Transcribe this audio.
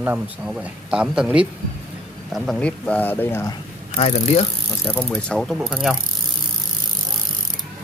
5, 6, 7, 8 tầng lip, 8 tầng lip và đây là 2 tầng đĩa, nó sẽ có 16 tốc độ khác nhau.